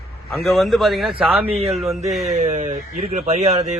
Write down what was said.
அங்க வந்து பாத்தீங்கன்னா சாமிகள் வந்து இருக்கிற பரிகார.